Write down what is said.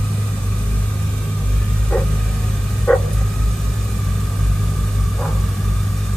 (no speech)